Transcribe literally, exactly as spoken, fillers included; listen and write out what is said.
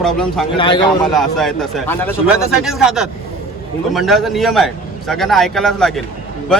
Problem सांगत नाही का आम्हाला असं आहे तसं आहे. शिव्या तर सगळेच खातात, तो मंडळाचा नियम आहे, सगळ्यांना ऐकायलाच लागेल. पण.